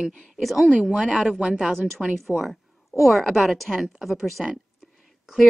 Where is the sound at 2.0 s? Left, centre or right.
Centre.